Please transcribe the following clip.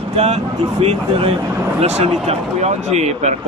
Difendere la sanità. Qui oggi per